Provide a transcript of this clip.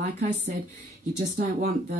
Like I said, you just don't want the